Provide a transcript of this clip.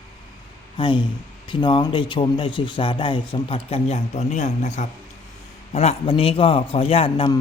ให้พี่น้องได้ชมได้ศึกษาได้สัมผัสกันอย่างต่อเนื่องนะครับ เอาละวันนี้ก็ขออนุญาตนำ